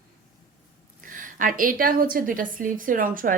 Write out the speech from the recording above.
আর এটা হচ্ছে দুইটা স্লিভসের অংশ। আর